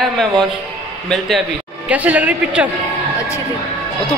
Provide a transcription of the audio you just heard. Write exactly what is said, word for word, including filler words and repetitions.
मैं वॉश, मिलते हैं अभी। कैसे लग रही पिक्चर? अच्छी थी। वो तो।